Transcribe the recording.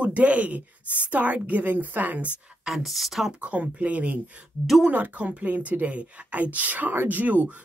Today, start giving thanks and stop complaining. Do not complain today. I charge you.